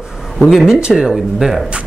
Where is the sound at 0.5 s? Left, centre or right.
Centre.